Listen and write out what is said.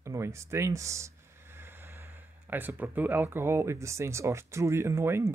Annoying stains. Isopropyl alcohol if the stains are truly annoying.